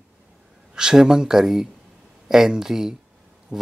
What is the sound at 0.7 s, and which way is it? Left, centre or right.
Speech, centre.